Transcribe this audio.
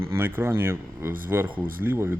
На екрані зверху зліва.